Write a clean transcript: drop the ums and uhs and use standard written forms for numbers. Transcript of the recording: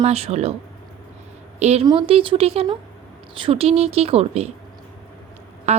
মাস হলো, এর মধ্যেই ছুটি কেন? ছুটি নিয়ে কী করবে?